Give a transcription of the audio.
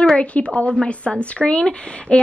Where I keep all of my sunscreen.